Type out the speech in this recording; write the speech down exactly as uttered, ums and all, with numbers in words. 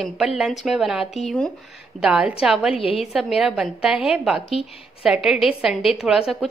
Simple lunch मैं बनाती हूँ, दाल चावल यही सब मेरा बनता है। बाकी सैटरडे संडे थोड़ा सा कुछ।